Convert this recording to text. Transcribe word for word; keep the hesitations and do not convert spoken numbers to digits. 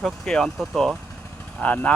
কৃষককে অন্তত না।